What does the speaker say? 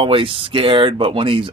Always scared, but when he's